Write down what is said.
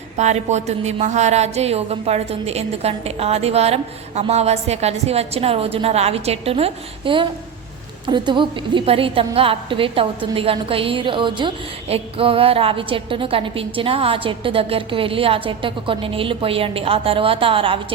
పారిపోతుంది. మహారాజ యోగం పడుతుంది. ఎందుకంటే ఆదివారం అమావాస్య కలిసి వచ్చిన రోజున రావి చెట్టును ఋతువు విపరీతంగా యాక్టివేట్ అవుతుంది కనుక ఈ రోజు ఎక్కువగా రావి చెట్టును కనిపించిన ఆ చెట్టు దగ్గరికి వెళ్ళి ఆ చెట్టుకు కొన్ని నీళ్లు పోయండి. ఆ తర్వాత ఆ రావి.